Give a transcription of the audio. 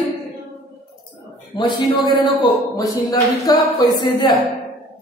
Machine वगैरे नको, मशीनला विका, पैसे द्या.